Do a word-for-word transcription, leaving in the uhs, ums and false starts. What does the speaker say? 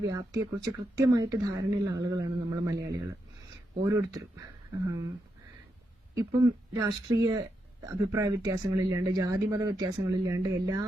വ്യാപ്തിയെക്കുറിച്ച് കൃത്യമായിട്ട് ധാരണയുള്ള ആളുകളാണ് നമ്മൾ മലയാളികൾ ഓരോരുത്തരും. ഇപ്പം രാഷ്ട്രീയ അഭിപ്രായ വ്യത്യാസങ്ങളില്ലാണ്ട്, ജാതിമത വ്യത്യാസങ്ങളില്ലാണ്ട് എല്ലാ.